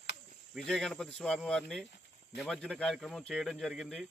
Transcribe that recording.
విజయ గణపతి స్వామి వారిని నిమజ్జన కార్యక్రమం చేయడం జరిగింది.